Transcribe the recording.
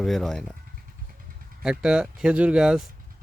বের হয় না। একটা খেজুর গাছ।